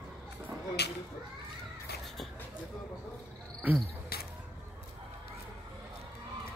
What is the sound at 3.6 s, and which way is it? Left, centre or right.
Cricket, right.